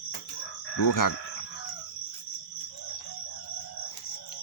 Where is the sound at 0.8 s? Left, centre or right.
Left.